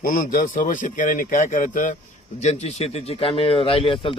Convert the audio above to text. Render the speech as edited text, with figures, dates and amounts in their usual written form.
म्हणून जर सर्व शेतकऱ्यांनी काय करायचं, ज्यांची शेतीची कामे राहिली असेल.